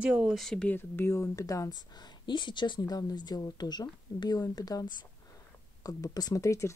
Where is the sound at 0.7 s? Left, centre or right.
Left.